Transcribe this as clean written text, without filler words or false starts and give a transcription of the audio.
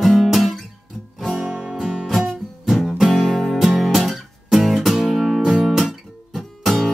(no speech)